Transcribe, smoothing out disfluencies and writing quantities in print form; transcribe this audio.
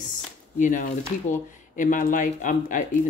You know, the people in my life, even